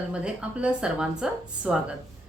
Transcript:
मध्ये आपलं सर्वांचं स्वागत.